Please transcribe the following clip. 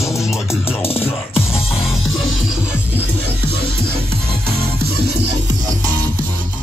Like a Hellcat.